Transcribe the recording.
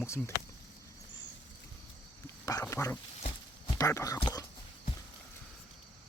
먹습니다. 바로 바로 밟아갖고.